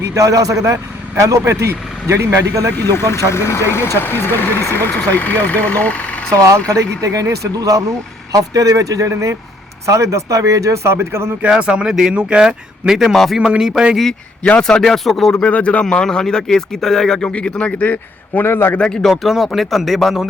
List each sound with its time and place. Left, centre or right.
0.1 s speech: right
2.8 s speech: left
6.3 s speech: right
11.6 s speech: centre
13.1 s speech: centre
14.6 s speech: centre
15.4 s speech: left
18.8 s speech: centre